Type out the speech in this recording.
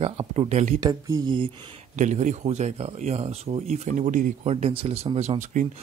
Up to Delhi तक भी ये डिलीवरी हो जाएगा। So if anybody required then sales number is on screen.